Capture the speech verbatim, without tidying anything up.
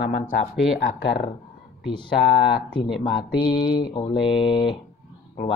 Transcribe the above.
Tanaman cabai agar bisa dinikmati oleh.